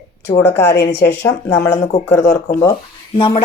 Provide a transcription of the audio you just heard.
ചൂടൊക്കെ ആറിയതിന് ശേഷം നമ്മളൊന്ന് കുക്കർ തുറക്കുമ്പോൾ നമ്മുടെ